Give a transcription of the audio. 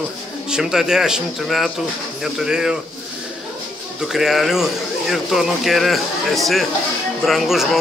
110 metų neturėjo dukrelių ir tu anūkėlė esi brangus žmogus.